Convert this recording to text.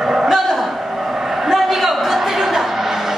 なんだ、何が起こってるんだ。